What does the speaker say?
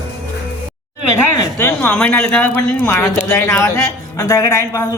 બેઠા ને તો એનું આમાંય ના લેતા હોય, પણ એની માણસ જઈને આવે છે અને ત્યાં આગળ આવીને પાછું.